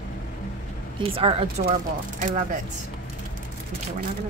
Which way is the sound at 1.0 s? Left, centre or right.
Right.